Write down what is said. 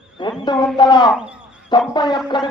291.